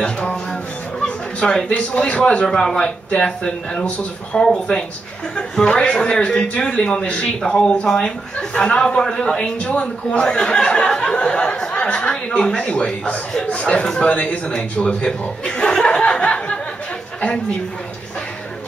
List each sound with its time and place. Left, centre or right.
0.0 s music: left
1.7 s a man's voice: left
2.4 s a man's voice: centre
9.6 s speech: left
10.2 s a man's voice: centre; by 14.3 s left
14.5 s a man's voice: left
15.7 s a sound: left